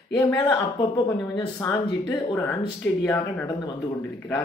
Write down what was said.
என் மேலே அப்பப்போ கொஞ்சம் கொஞ்சம் சாஞ்சிட்டு ஒரு அன்ஸ்டெடியாக நடந்து வந்து கொண்டிருக்கிறார்.